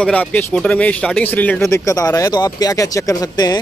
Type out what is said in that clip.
अगर आपके स्कूटर में स्टार्टिंग से रिलेटेड दिक्कत आ रहा है तो आप क्या क्या चेक कर सकते हैं।